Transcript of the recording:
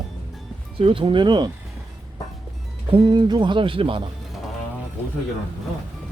그래서 이 동네는 공중 화장실이 많아. 아, 거기서 해결하는구나.